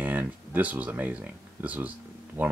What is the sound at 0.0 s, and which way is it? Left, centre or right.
Speech, centre.